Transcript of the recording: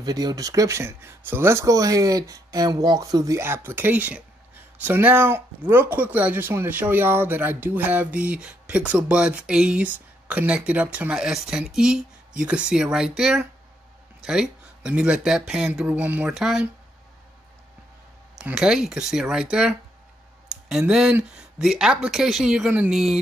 Video description. So let's go ahead and walk through the application. So now, real quickly, I just wanted to show y'all that I do have the Pixel Buds A's connected up to my S10e. You can see it right there. Okay, let me let that pan through one more time. Okay, you can see it right there. And then the application you're going to need